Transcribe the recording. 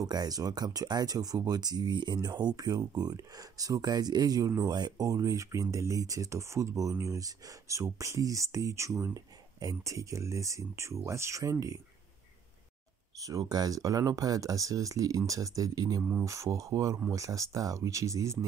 Guys, welcome to iTalk Football TV and hope you're good. So guys, as you know, I always bring the latest of football news, so please stay tuned and take a listen to what's trending. So guys, Orlando Pirates are seriously interested in a move for Hore Mohla Star, which is his name.